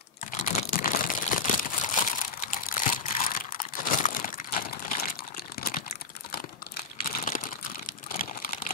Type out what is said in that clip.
(no speech)